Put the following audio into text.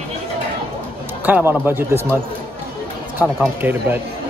Kind of on a budget this month. It's kind of complicated, but